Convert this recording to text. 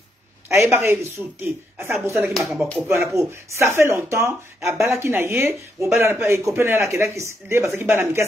Ayebaka ye lisusu te, asa abosanaki makambo ya copain wana, mpo ça fait longtemps abalaki na ye mobali wana. Copain na ye akendaki nde bazalaki bana mike.